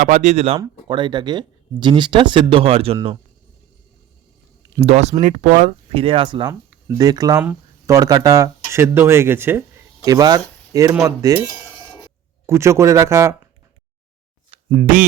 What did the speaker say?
চাপা দিয়ে দিলাম কড়াইটাকে জিনিসটা সেদ্ধ হওয়ার জন্য। 10 মিনিট পর ফিরে আসলাম, দেখলাম তড়কাটা সেদ্ধ হয়ে গেছে। এবার এর মধ্যে কুচো করে রাখা ডিম।